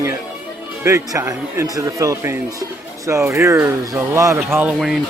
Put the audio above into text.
It big time into the Philippines. So here's a lot of Halloween.